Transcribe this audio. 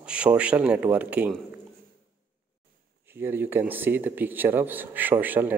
Social networking. Here you can see the picture of social.